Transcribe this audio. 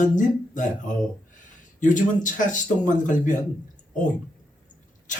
님, 네, 요즘은 차 시동만 걸면, 차.